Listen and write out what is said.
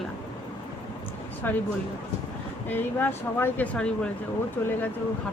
Sorry বললো। এইবার সবাইকে সরি বলেছে, ও চলে গেছে, ও।